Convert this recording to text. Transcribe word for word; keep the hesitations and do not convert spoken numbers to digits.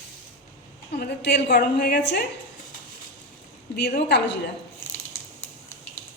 আমাদের তেল গরম হয়ে গেছে, দিয়ে দেবো কালো জিরা।